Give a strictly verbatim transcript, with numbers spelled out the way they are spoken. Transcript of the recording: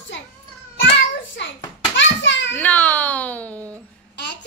Thousand. Thousand. No. It's